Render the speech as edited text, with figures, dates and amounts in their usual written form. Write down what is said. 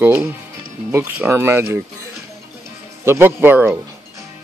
Books are magic. The Book Burrow.